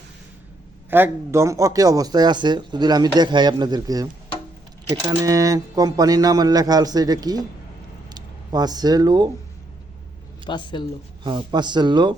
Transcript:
একদম ওকে অবস্থায় আছে। যদি আমি দেখাই আপনাদেরকে, এখানে কোম্পানির নাম লেখা আছে, এটা কি পাসেলো, পাসেলো, হ্যাঁ পাসেলো।